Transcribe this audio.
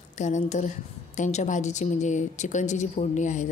त्यानंतर त्यांच्या भाजीची म्हणजे चिकनची जी फोडणी आहे.